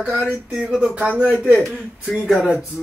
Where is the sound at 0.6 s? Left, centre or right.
Centre.